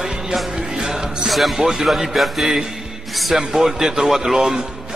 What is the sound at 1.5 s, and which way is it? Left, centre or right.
Speech, centre.